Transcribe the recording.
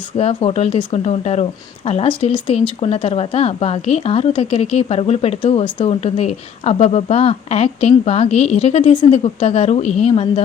ఫోటోలు తీసుకుంటూ ఉంటారు. అలా స్టిల్స్ తీయించుకున్న తర్వాత బాగి ఆరు దగ్గరికి పరుగులు పెడుతూ వస్తూ ఉంటుంది. అబ్బబ్బబ్బా, యాక్టింగ్ బాగి ఇరగదీసింది గుప్తా గారు, ఏమందం.